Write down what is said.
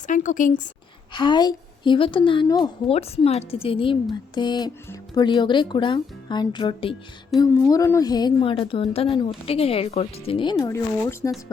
And cookings. Hi, ಇವತ್ತು ನಾನು oats ಮಾಡ್ತಿದ್ದೀನಿ ಮತ್ತು ಪುಳಿಯೋಗರೆ ಕೂಡ ಆ್ಯಂಡ್ ರೊಟ್ಟಿ. ಇವು ಮೂರೂ ಹೇಗೆ ಮಾಡೋದು ಅಂತ ನಾನು ಒಟ್ಟಿಗೆ ಹೇಳ್ಕೊಡ್ತಿದ್ದೀನಿ. ನೋಡಿ, ಓಟ್ಸ್ನ.